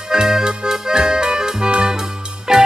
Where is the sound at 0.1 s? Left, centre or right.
Right.